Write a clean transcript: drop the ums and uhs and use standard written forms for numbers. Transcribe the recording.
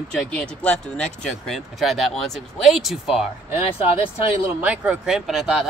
Gigantic left to the next jug crimp. I tried that once, it was way too far. And then I saw this tiny little micro crimp and I thought,